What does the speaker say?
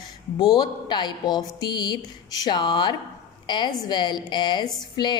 Both type of teeth, sharp as well as flat.